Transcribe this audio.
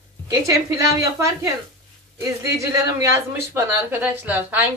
Geçen pilav yaparken izleyicilerim yazmış bana arkadaşlar. Hangi